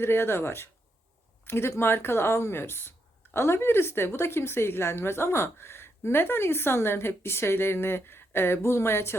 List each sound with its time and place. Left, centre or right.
0.0 s a woman's voice: left